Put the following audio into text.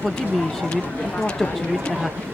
คนที่มีชีวิตแล้วก็จบชีวิตนะคะ